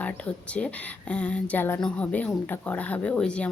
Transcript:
হচ্ছে জ্বালানো হবে, হোমটা করা হবে। ওই যে।